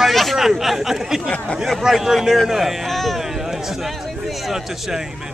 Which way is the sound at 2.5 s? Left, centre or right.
Centre.